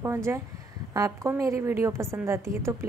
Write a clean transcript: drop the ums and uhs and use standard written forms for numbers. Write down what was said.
पहुंच जाए। आपको मेरी वीडियो पसंद आती है तो।